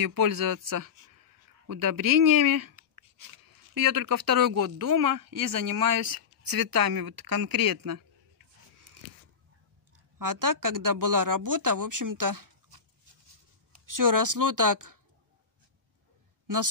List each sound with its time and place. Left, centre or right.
0.0 s speech: right
10.1 s speech: right
13.8 s speech: right